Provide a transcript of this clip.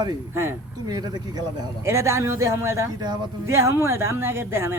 হ্যাঁ। তুমি এটাতে কি খেলা দেখাবা? এটাতে আমিও দেখামু এটা। কি দেখাবা তুমি? দেখামু এটা, আপনি আগে দেখান।